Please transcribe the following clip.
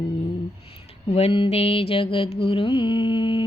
वन्दे जगद्गुरुं.